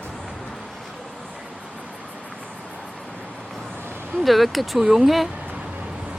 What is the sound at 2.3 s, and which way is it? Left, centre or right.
Vehicle, left.